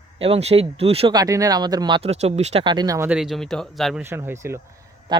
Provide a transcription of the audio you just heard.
এবং সেই 200 কাটিনের আমাদের মাত্র 24টা কাটিন আমাদের এই জমিতে জার্মিনেশন হয়েছিল। তার।